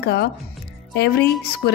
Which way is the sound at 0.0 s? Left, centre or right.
Left.